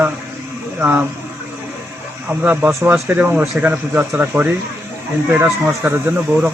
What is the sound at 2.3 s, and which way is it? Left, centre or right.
Speech, centre.